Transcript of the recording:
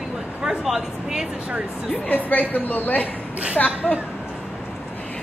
First of all, these pants and shirts. You need to space them little legs out.